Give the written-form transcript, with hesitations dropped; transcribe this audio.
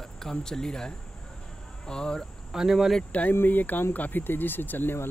काम चल ही रहा है और आने वाले टाइम में ये काम काफ़ी तेज़ी से चलने वाला।